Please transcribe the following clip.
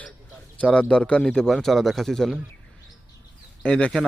চারার দরকার নিতে পারেন, চারা দেখাচ্ছি, চলেন। এই দেখেন।